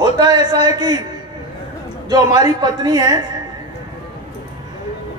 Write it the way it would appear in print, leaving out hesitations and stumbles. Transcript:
होता ऐसा है कि जो हमारी पत्नी है।